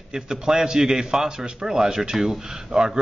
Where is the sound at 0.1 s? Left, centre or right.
Centre.